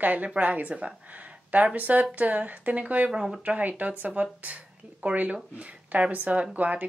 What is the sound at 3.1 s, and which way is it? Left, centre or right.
Speech, centre.